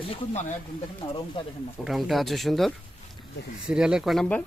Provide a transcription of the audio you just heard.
নিখুঁত মানে একদম দেখেন না, রংটা দেখেন না। রংটা আছে সুন্দর। সিরিয়ালের কয় নাম্বার?